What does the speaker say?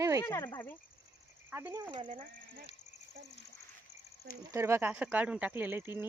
नाही होय का? भाभी अभी नहीं होने वाले ना. तर बघा, असं काढून टाकलेलं आहे तिने.